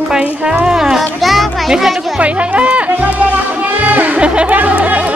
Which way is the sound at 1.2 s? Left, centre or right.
Centre.